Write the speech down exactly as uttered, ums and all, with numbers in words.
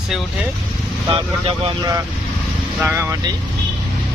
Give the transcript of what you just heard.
উঠে তারপর যাব আমরা রাঙামাটি।